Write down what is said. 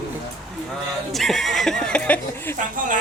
สั่งข้าวหลาม